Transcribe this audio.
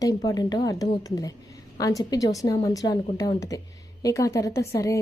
ఇంపార్టెంటో అర్థమవుతుందిలే అని చెప్పి జ్యోత్స్న మనసులో అనుకుంటా ఉంటుంది. ఇక ఆ తర్వాత సరే.